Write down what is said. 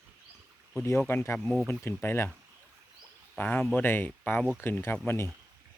ผู้เดียวกันครับหมู่เพิ่นขึ้นไปแล้ว ปลาบ่ได้ปลาบ่ขึ้นครับวันนี้